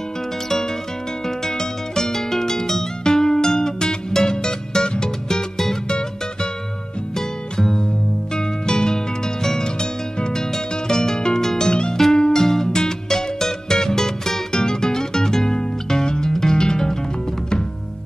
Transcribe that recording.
(no speech)